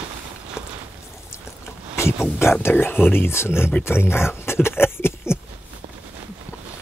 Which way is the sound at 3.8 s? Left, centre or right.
Left.